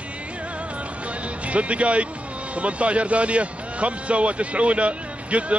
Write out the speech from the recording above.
6 دقائق 18 ثانية 95 جزء.